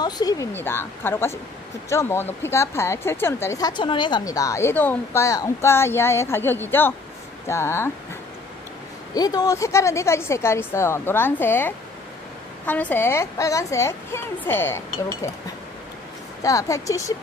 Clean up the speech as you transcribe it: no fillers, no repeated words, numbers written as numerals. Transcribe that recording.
수입입니다. 가로가 9.5, 높이가 8, 7,000원짜리 4,000원에 갑니다. 얘도 원가 이하의 가격이죠. 자, 얘도 색깔은 네 가지 색깔이 있어요. 노란색, 하늘색, 빨간색, 흰색 이렇게. 자, 170.